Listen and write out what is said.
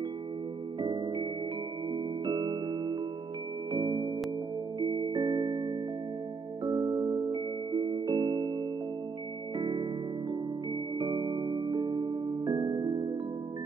(no speech)